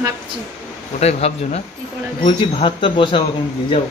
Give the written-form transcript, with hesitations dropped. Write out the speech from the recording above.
ভাবছি। ওটাই ভাবছো না? বলছি ভাতটা বসাও এখন গিয়ে, যাও।